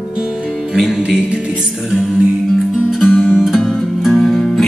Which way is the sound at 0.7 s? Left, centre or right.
Centre.